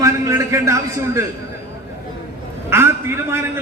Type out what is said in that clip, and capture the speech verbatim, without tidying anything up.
തീരുമാനങ്ങൾ എടുക്കേണ്ട ആവശ്യമുണ്ട്. ആ തീരുമാനങ്ങൾ.